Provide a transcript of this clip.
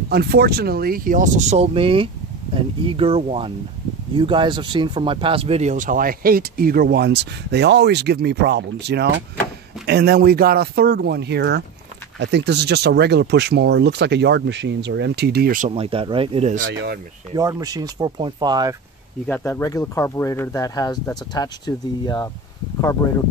Unfortunately, he also sold me an Eager One. You guys have seen from my past videos how I hate Eager Ones. They always give me problems, you know? And then we got a third one here. I think this is just a regular push mower. It looks like a Yard Machines or MTD or something like that, right? It is. Yeah, Yard Machines. Yard Machines 4.5. You got that regular carburetor that's attached to the carburetor.